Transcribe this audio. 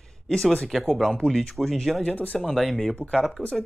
E se você quer cobrar um político hoje em dia, não adianta você mandar e-mail pro cara, porque você vai